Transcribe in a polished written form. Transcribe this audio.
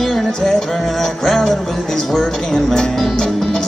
In a tavern, I cry a little bit of these working man blues.